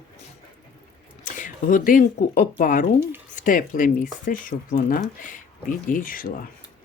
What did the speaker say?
Годинку опару в тепле місце, щоб вона підійшла.